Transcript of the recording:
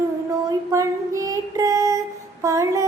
நோய் பண் ஏற்ற பல.